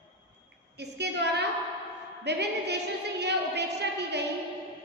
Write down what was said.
इसके द्वारा विभिन्न देशों से यह अपेक्षा की गई।